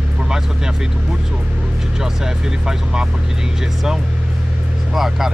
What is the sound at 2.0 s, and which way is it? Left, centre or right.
Speech, centre.